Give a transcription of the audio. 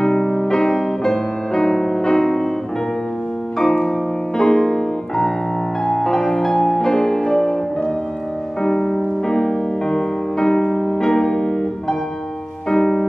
(no speech)